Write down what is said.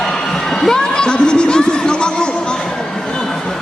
WP Music ระวังลูก